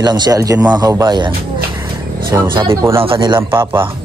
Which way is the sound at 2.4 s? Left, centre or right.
Centre.